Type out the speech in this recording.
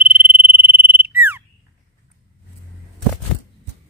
(no speech)